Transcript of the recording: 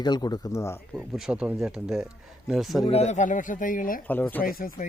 കൊടുക്കുന്നതാണ് പുരുഷോത്തമൻ ചേട്ടന്റെ നഴ്സറിയുടെ ഫലവൃക്ഷ തൈകൾ, ഫലവൃക്ഷ സ്പൈസസ്.